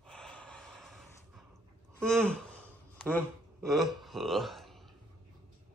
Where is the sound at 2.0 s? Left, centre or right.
Centre.